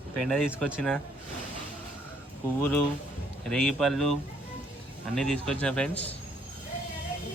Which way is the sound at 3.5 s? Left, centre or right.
Centre.